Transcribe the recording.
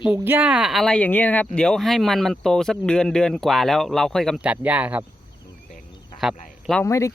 ปลูกหญ้าอะไรอย่างเงี้ยนะครับ เดี๋ยวให้มันโตสักเดือนเดือนกว่าแล้วเราค่อยกำจัดหญ้าครับ นู่นแปลง ครับ 3 ไร่ เราไม่ได้